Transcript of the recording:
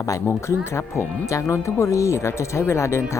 บ่ายโมงครึ่งครับผม จากนนทบุรีเราจะใช้เวลาเดินทาง